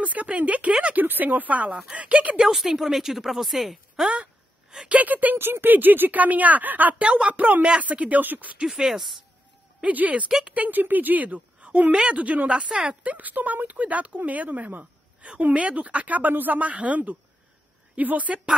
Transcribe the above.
Que aprender a crer naquilo que o Senhor fala. O que que Deus tem prometido para você? Hã? O que que tem te impedido de caminhar até uma promessa que Deus te fez? Me diz, o que que tem te impedido? O medo de não dar certo? Tem que tomar muito cuidado com o medo, minha irmã. O medo acaba nos amarrando. E você